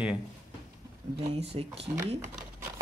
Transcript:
Vem esse aqui.